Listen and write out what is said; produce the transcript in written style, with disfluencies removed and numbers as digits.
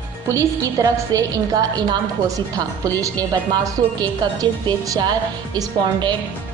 Police की तरफ से इनका इनाम घोषित था। पुलिस ने बदमाशों के कब्जे से 4 स्पॉन्डेड।